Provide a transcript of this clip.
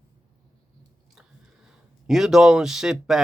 You don't sit back.